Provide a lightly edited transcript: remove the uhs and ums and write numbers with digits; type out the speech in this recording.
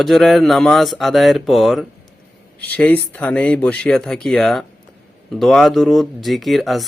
ফজরের নামাজ আদায়ের পর সেই স্থানেই বসিয়া থাকিয়া দোয়া, দুরুদ, জিকির।